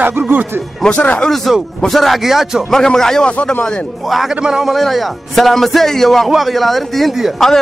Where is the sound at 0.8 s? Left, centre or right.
Left.